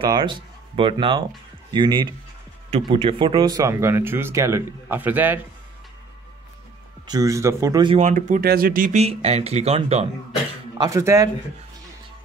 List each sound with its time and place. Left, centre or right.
0.1 s speech: centre
7.1 s speech: centre
8.0 s speech: right
10.8 s speech: centre